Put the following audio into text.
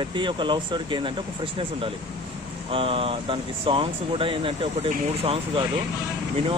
ప్రతి ఒక్క లవ్ స్టోరీకి ఏంటంటే ఒక ఫ్రెష్నెస్ ఉండాలి. దానికి సాంగ్స్ కూడా ఏంటంటే ఒకటి మూడు సాంగ్స్ కాదు, మినిమం.